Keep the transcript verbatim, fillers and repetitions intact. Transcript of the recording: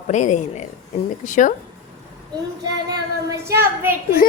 లేదు, ఏం లేదు. ఎందుకు షో? ఇంట్లోనే అమ్మమ్మ షాప్ పెట్టింది.